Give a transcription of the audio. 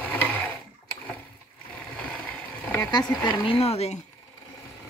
Ya casi termino de